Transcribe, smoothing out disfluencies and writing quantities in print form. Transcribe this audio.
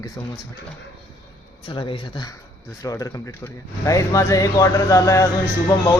You so much म्हटलं. चला गाईस, आता दुसरं ऑर्डर कंप्लीट करूया. गाईज, माझा एक ऑर्डर झाला आहे, अजून शुभम भाऊ.